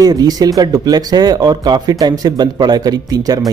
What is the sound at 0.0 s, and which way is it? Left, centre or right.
Speech, right.